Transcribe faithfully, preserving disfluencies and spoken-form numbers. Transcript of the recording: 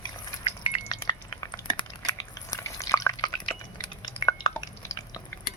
(no speech)